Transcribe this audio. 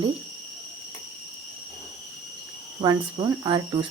1 spoon or 2.